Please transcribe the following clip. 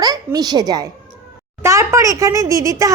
মিশে যায়। তারপর এখানে দিয়ে দিতে।